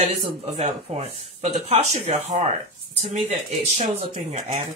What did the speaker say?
That is a valid point. But the posture of your heart, to me, that it shows up in your attitude.